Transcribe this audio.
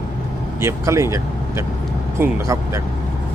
เหยียบคันเร่งจากพุ่งนะครับจาก